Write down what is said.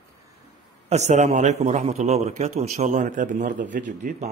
السلام عليكم ورحمة الله وبركاته. إن شاء الله هنتقابل النهاردة في فيديو جديد مع.